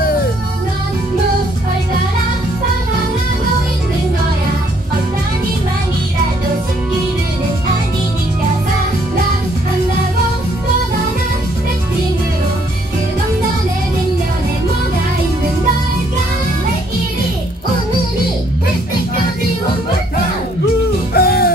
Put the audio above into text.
넌 무얼 따라 사랑하고 있는 거야. 어떤 희망이라도 지키는 아니니까 사랑한다고 떠나는 세팅으로 그럼 너 내 뒷면에 뭐가 있는 걸까? 내일이 오늘이 될 때까지 one more time.